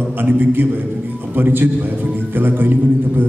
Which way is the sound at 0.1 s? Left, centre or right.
Right.